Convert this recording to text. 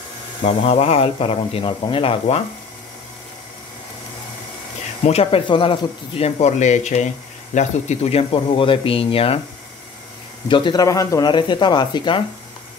Vamos a bajar para continuar con el agua. Muchas personas la sustituyen por leche, la sustituyen por jugo de piña. Yo estoy trabajando una receta básica.